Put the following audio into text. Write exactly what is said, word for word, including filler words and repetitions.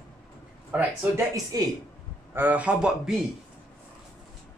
Alright, so that is A. Uh, how about B?